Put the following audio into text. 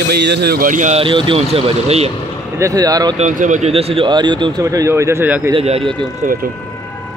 भाई इधर से जो गाड़ियाँ आ रही होती हैं उनसे बचो, सही है। इधर से आ रहा होता है उनसे बचो, इधर से जो आ रही होती है उनसे बचो, जो इधर से जाके इधर जा रही होती है उनसे बचो।